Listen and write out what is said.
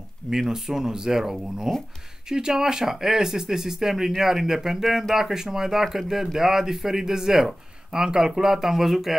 Minus 1, 0, 1 și ziceam așa, S este sistem liniar independent dacă și numai dacă D de A diferit de 0. Am calculat, am văzut că e.